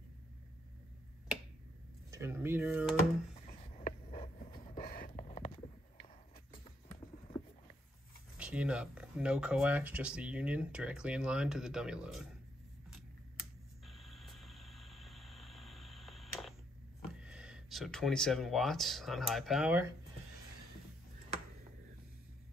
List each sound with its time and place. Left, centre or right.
2.0 s speech: centre
3.4 s a sound: left
4.7 s a sound: left
8.4 s speech: centre
13.8 s vehicle: centre
17.2 s speech: centre